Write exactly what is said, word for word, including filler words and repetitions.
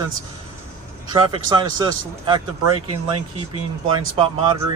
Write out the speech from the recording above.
Traffic sign assist, active braking, lane keeping, blind spot monitoring.